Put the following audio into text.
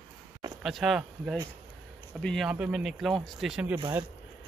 अच्छा गाइस, अभी यहाँ पे मैं निकला हूँ स्टेशन के बाहर।